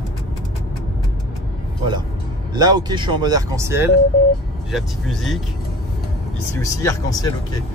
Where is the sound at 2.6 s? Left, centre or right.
Centre.